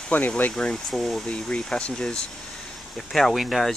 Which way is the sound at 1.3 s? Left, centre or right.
Centre.